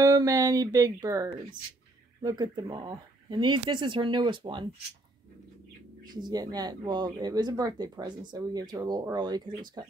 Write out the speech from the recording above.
Many big birds. Look at them all. And this is her newest one. She's getting that. Well, it was a birthday present, so we gave it to her a little early because it was cut.